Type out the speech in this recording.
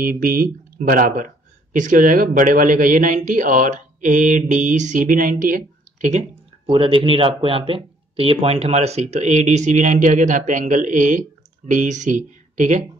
बराबर किसके हो जाएगा, बड़े वाले का ये 90 और ADC भी 90 है, ठीक है। पूरा दिख नहीं रहा आपको यहाँ पे, तो ये पॉइंट हमारा C, तो ADC भी 90 आ गया, तो यहाँ पे एंगल ADC, ठीक है।